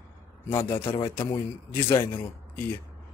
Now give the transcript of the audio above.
Надо оторвать тому дизайнеру и.